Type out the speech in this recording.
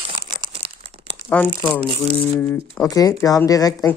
Anton Rü. Okay, wir haben direkt ein